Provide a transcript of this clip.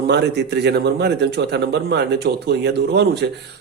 આ રીતે, ત્રીજા નંબરમાં આ રીતે, ચોથા નંબરમાં અને ચોથું અહીંયા દોરવાનું છે.